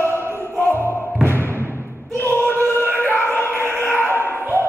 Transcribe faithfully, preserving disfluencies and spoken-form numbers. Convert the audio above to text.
주고 또 들어가보면은.